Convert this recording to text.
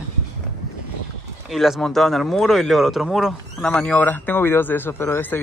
Y las montaron al muro y luego al otro muro. Una maniobra. Tengo videos de eso, pero este